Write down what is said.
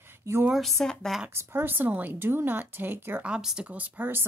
your setbacks personally. Do not take your obstacles personally.